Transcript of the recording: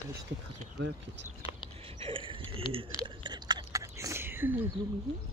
Een stuk gaat toch ruik je het. Wind. Die mooie bloemen hier.